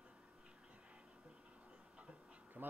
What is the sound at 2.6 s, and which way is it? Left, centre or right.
Bee, right.